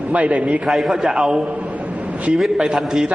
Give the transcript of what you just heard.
ไม่ได้มีใครเขาจะเอา ชีวิตไปทันที